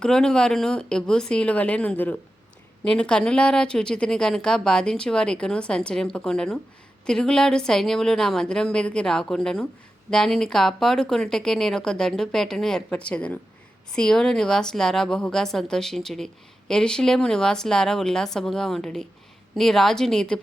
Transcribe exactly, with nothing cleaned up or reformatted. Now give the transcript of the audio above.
ఎక్రోను వారును యెబూసీయుల వలె నుందురు. నేను కన్నులారా చూచితిని గనుక బాధించువారు ఇకను సంచరింపకుండను, తిరుగులాడు సైన్యములు నా మందిరం మీదికి రాకుండను దానిని కాపాడుకొనుటకే నేనొక దండుపేటను ఏర్పరచెదను. సీయోను నివాసులారా, బహుగా సంతోషించుడి. యెరూషలేము నివాసులారా, ఉల్లాసముగా ఉండుడి. నీ రాజు నీతి.